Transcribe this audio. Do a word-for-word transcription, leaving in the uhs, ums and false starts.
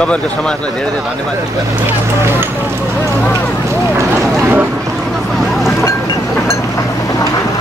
तपाईँहरूको समाजलाई धेरै धेरै धन्यवाद।